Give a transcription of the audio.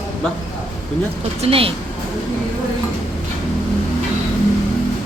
വാ കുഞ്ഞ. കൊച്ചിനെ.